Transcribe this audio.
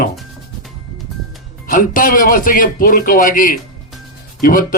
ಅಂತ ವ್ಯವಸ್ಥೆಗೆ ಪೂರಕವಾಗಿ ಇವತ್ತು.